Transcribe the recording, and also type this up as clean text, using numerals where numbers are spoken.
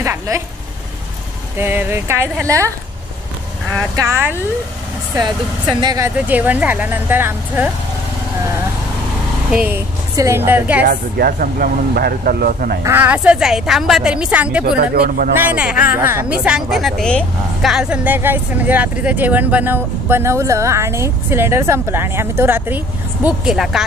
चाललोय. तर काय झालं, काल संध्याकाळचं जेवण झाल्यानंतर आमचं हे cylinder gas gas संपला म्हणून बाहेर चाललो असं नाही. हा, असंच आहे. थांबा तरी मी सांगते पूर्ण. नाही नाही, हा हा, मी सांगते ना ते. काल संध्याकाळी म्हणजे रात्रीचं जेवण बनवलं आणि सिलेंडर संपला आणि आम्ही तो रात्री बुक केला काल.